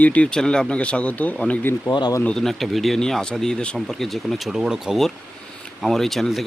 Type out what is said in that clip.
YouTube চ্যানেলে আপনাকে স্বাগত। অনেকদিন পর আবার নতুন একটা ভিডিও নিয়ে আশা দিদিদের সম্পর্কে যে কোনো ছোটো বড় খবর আমার এই চ্যানেল থেকে।